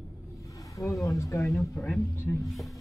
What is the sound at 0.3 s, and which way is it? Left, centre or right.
Vehicle, left.